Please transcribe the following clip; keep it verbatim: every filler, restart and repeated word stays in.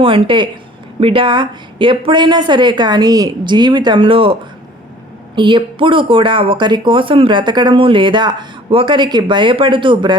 అంటే బిడ్డ, ఎప్పుడైనా సరే కానీ జీవితంలో ఎప్పుడు కూడా ఒకరి కోసం బ్రతకడము లేదా ఒకరికి భయపడుతూ బ్ర.